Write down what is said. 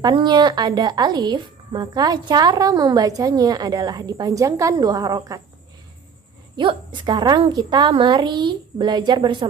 Depannya ada alif, maka cara membacanya adalah dipanjangkan dua harokat. Yuk, sekarang kita mari belajar bersama.